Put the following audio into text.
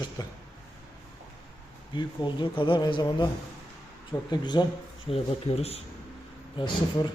Büyük olduğu kadar aynı zamanda çok da güzel. Şöyle bakıyoruz. Sıfır.